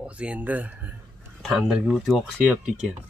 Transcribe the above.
Hozir endi tandirga o't yoqishyapti ekan.